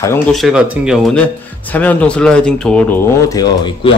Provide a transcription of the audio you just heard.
다용도실 같은 경우는 3연동 슬라이딩 도어로 되어 있고요.